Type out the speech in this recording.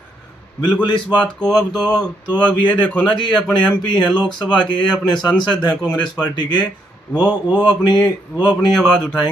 बिल्कुल इस बात को अब तो अब ये देखो ना जी, अपने एमपी हैं लोकसभा के, अपने सांसद हैं कांग्रेस पार्टी के, वो अपनी आवाज़ उठाएंगे।